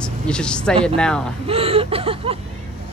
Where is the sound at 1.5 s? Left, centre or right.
Centre.